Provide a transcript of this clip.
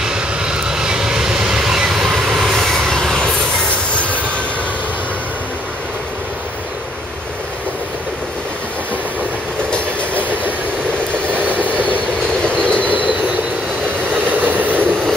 (no speech)